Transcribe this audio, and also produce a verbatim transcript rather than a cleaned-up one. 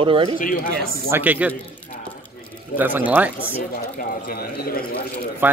Already? So you have Yes. Okay, good. Dazzling Lights.